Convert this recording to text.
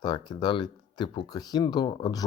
Так, і далі типу Кахіндо.